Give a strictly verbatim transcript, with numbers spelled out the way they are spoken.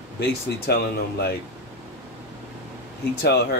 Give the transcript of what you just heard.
Basically telling them like, he tell her.